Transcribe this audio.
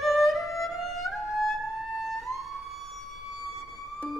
(no speech)